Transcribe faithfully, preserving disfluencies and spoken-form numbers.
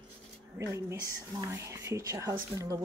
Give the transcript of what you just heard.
I really miss my future husband, Louis.